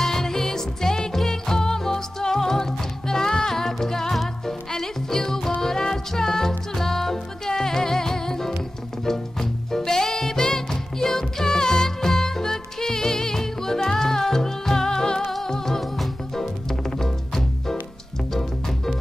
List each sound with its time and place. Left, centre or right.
0.0 s music: centre